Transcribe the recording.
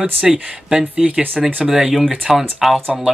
Could see Benfica sending some of their younger talents out on loan.